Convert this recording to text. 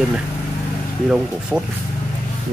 Này, bi đông của Ford.